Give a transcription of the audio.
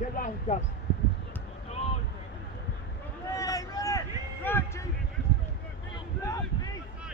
Get round, Gaz.